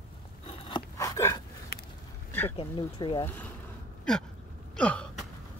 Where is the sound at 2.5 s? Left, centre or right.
Centre.